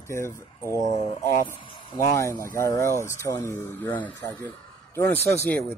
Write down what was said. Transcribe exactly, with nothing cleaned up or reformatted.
Or offline, like I R L, is telling you you're unattractive, don't associate with